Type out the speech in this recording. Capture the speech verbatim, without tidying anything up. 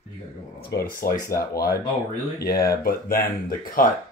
You got going on? It's about a slice that wide. Oh, really? Yeah, but then the cut.